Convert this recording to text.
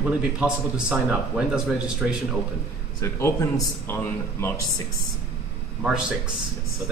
Will it be possible to sign up? When does registration open? So it opens on March 6th. March 6th. Yes. So